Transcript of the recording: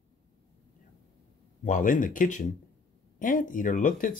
While in the kitchen, Anteater looked at